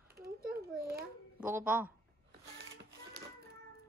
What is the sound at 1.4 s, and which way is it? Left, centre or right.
Speech, centre.